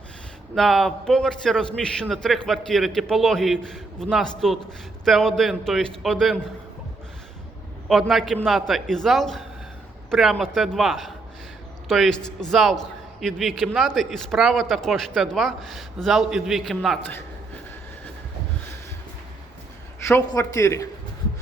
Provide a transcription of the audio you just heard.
На поверсі розміщено три квартири. Типології в нас тут Т1, тобто одна кімната і зал, прямо Т2, тобто зал і дві кімнати, і справа також Т2, зал і дві кімнати. Що в квартирі?